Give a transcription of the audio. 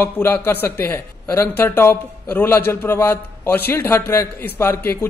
पूरा कर सकते हैं। रंगथर टॉप, रोला जलप्रपात और शील्ड हट ट्रैक इस पार्क के कुछ।